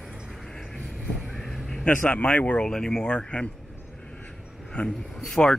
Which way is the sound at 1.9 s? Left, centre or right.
Left.